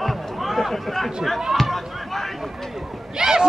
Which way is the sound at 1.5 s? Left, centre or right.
Centre.